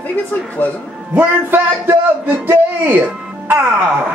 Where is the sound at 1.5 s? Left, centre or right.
Right.